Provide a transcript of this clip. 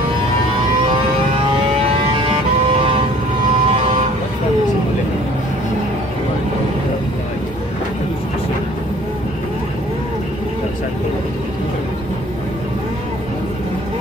(no speech)